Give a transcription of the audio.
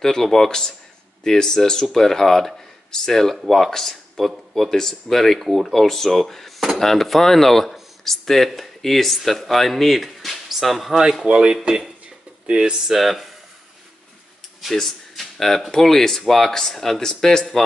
Turtle Wax, this super hard shell wax, but what is very good also. And the final step is that I need some high quality this polish wax, and this best one.